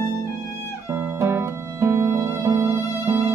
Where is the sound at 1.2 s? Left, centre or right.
Right.